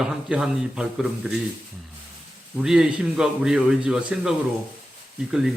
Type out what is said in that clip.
함께한 이 발걸음들이 우리의 힘과 우리의 의지와 생각으로 이끌린.